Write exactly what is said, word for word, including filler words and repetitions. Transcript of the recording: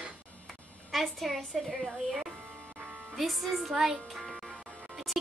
As Tara said earlier, this is like a